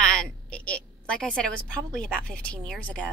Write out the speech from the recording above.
Like I said, it was probably about 15 years ago.